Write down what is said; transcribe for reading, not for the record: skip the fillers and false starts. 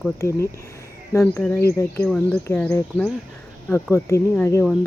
ಹಾಕ್ಕೋತೀನಿ. ನಂತರ ಇದಕ್ಕೆ ಒಂದು ಕ್ಯಾರೆಟ್ನ ಹಾಕ್ಕೋತೀನಿ. ಹಾಗೆ ಒಂದು.